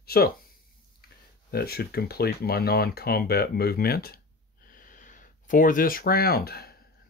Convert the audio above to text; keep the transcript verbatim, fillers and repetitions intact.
So that should complete my non-combat movement for this round.